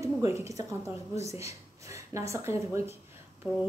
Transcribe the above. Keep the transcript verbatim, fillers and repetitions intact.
مقول كي تقنطر بوزير نعسق غير ذواكي.